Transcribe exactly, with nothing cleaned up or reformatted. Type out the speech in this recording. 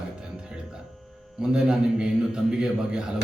ಆಗುತ್ತೆ ಅಂತ ಹೇಳಿದ್ದ. ಮುಂದೆ ನಾನು ನಿಮಗೆ ಇನ್ನೂ ತಂಬಿಗೆ ಬಗ್ಗೆ ಹಲವು.